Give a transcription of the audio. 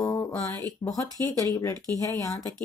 एक बहुत ही गरीब लड़की है, यहाँ तक कि।